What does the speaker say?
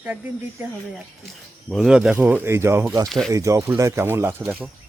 একদিন দিতে হবে আর কি। বন্ধুরা দেখো এই জবা গাছটা, এই জবা ফুলটা কেমন লাগছে দেখো।